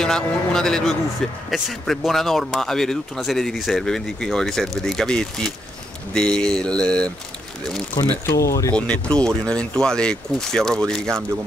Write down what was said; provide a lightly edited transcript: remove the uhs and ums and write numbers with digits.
Una delle due cuffie. È sempre buona norma avere tutta una serie di riserve, quindi qui ho riserve dei cavetti, connettori, un'eventuale cuffia proprio di ricambio con